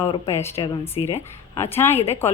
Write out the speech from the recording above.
ರೂಪಾಯಿ ಅಷ್ಟೇ ಅದೊಂದು ಸೀರೆ. ಚೆನ್ನಾಗಿದೆ.